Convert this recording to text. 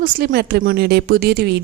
മുസ്ലിം മാട്രിമോണിയുടെ പുതിയൊരു.